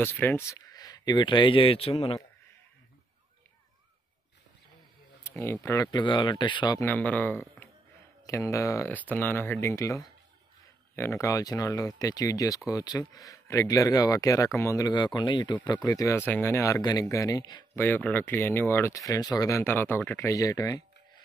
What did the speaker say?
Friends, ఇవి try చేయొచ్చు మనం. ఈ ప్రోడక్ట్లు కావాలంటే షాప్ నెంబరు కింద ఇస్తున్నాను హెడ్డింగ్లో, ఏమైనా కావాల్సిన వాళ్ళు తెచ్చి యూజ్ చేసుకోవచ్చు. రెగ్యులర్గా ఒకే రకం మందులు కాకుండా ఇటు ప్రకృతి వ్యవసాయం కానీ ఆర్గానిక్ కానీ బయో ప్రోడక్ట్లు ఇవన్నీ వాడచ్చు ఫ్రెండ్స్. ఒకదాని తర్వాత ఒకటి ట్రై చేయటమే.